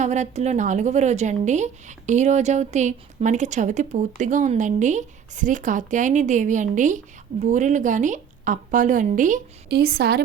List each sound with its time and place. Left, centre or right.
0.0 s a woman's voice: right